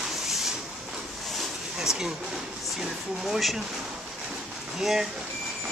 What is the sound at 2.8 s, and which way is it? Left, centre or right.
Speech, centre.